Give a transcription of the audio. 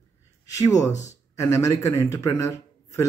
She was an American entrepreneur,